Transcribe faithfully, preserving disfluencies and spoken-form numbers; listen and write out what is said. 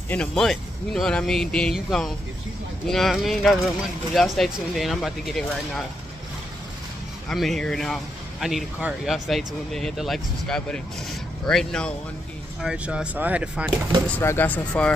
In a month, you know what I mean? Then you gon', you know what I mean? That's real money. But y'all stay tuned in. I'm about to get it right now. I'm in here now. I need a cart. Y'all stay tuned in. Hit the like, subscribe button right now. All right, y'all. So I had to find it. This is what I got so far.